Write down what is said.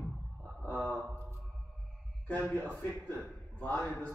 can be affected via this.